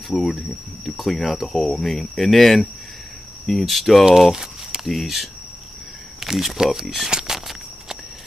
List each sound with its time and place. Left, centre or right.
0.1 s speech: centre
1.6 s speech: centre
4.0 s speech: centre
4.8 s speech: centre
7.1 s a sound: right
7.3 s a sound: centre